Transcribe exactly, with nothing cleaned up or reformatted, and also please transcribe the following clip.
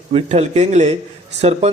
Vitthal Kengle, sarpanch.